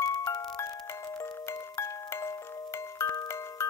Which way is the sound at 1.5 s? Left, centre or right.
Left.